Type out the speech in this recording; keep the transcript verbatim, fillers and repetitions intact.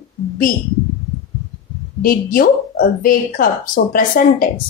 B. Did you wake up? So present tense.